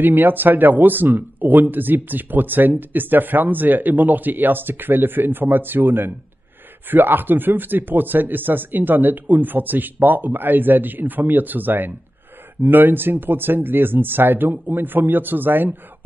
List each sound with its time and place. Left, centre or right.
0.0 s speech: right